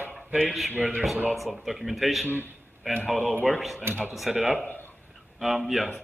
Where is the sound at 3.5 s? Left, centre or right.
Centre.